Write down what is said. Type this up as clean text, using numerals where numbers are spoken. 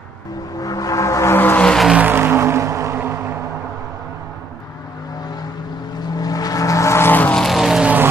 (no speech)